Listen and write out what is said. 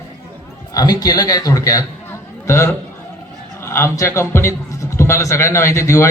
आम्ही केलं काय थोडक्यात, तर आमच्या कंपनीत तुम्हाला सगळ्यांना माहिती आहे, दिवाळी.